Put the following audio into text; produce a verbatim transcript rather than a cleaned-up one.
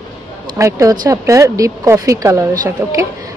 আরেকটা হচ্ছে আপনার ডিপ কফি কালারের সাথে, ওকে।